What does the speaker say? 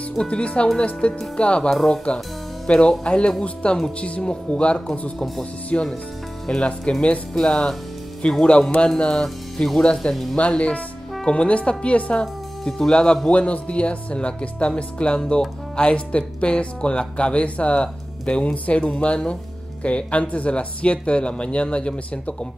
Utiliza una estética barroca, pero a él le gusta muchísimo jugar con sus composiciones, en las que mezcla figura humana, figuras de animales, como en esta pieza titulada Buenos Días, en la que está mezclando a este pez con la cabeza de un ser humano, que antes de las 7 de la mañana yo me siento.